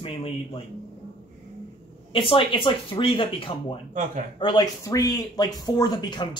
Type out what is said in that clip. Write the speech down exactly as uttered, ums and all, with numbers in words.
Mainly like it's like it's like three that become one, Okay. or like three, like four that become.